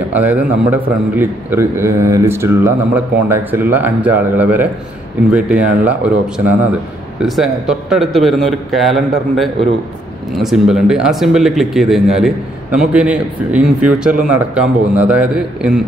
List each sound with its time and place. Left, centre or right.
0.1 s a man's voice: centre
10.3 s speech: centre